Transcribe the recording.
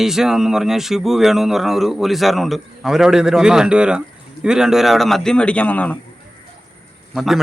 ഈശോ എന്ന് പറഞ്ഞാൽ ഷിബു വേണു എന്ന് പറഞ്ഞ ഒരു പോലീസുകാരനുണ്ട്. അവരവിടെ എന്തിനു ഇവർ രണ്ടുപേരും അവിടെ മദ്യം മേടിക്കാൻ വന്നതാണ്. മദ്യം.